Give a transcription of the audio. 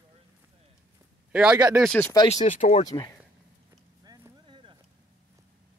Here, all you got to do is just face this towards me.